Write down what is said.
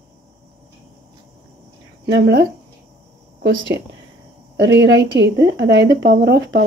നമ്മൾ question rewrite ചെയ്ത്, അതായത് പവർ ഓഫ്.